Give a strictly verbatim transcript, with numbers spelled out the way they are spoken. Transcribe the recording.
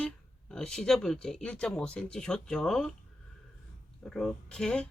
어, 시접을 이제 일 점 오 센티미터 줬죠. 이렇게.